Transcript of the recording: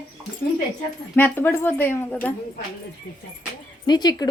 తెచ్చేస్తాను. మెత్తబడిపోద్దేమో కదా. నీ చిక్కుడు.